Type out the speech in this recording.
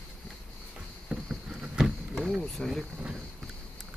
Oo, sende.